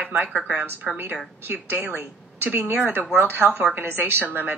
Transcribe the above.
Micrograms per meter cubed daily, to be nearer the World Health Organization limit.